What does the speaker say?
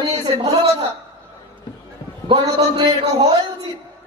জানিয়েছেন, ভালো কথা, গণতন্ত্রে এরকম হওয়াই উচিত।